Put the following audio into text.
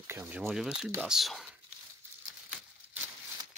Che è un germoglio verso il basso.